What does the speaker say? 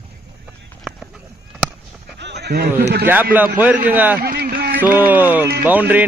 கேப்ல போயிருக்குங்க. So boundary.